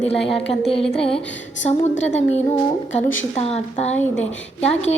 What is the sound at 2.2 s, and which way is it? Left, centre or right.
A woman's voice, left.